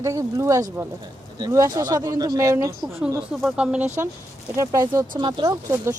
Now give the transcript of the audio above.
এটাকে blue ash বলে। Blue অ্যাশের সাথে কিন্তু মেরুনের খুব সুন্দর সুপার কম্বিনেশন। এটার প্রাইস হচ্ছে মাত্র 1400।